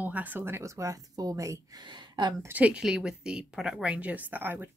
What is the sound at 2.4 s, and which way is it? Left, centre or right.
Speech, right.